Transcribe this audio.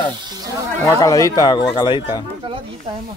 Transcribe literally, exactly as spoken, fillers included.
Guacaladita, guacaladita.